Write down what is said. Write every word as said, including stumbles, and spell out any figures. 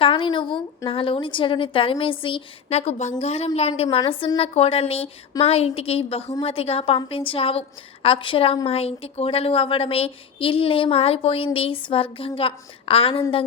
కానీ నువ్వు నాలోని చెడుని తరిమేసి నాకు బంగారం లాంటి మనసున్న కోడల్ని మా ఇంటికి బహుమతిగా పంపించావు. అక్షర మా ఇంటి కోడలు అవ్వడమే ఇల్లే మారిపోయింది స్వర్గంగా, ఆనందంగా.